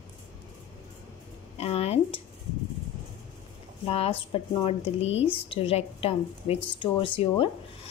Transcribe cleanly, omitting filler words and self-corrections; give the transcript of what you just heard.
And last but not the least, rectum, which stores your